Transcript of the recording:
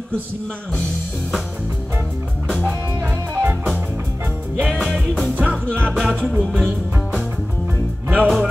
Could see mine. Yeah, you've been talking a lot about your woman. Lord,